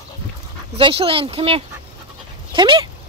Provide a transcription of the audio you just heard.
Zoe, come here. Come here.